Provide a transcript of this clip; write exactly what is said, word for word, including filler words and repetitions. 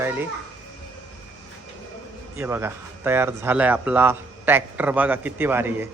राहिली. हे बघा, तयार झालाय आपला ट्रॅक्टर. बघा किती भारी आहे.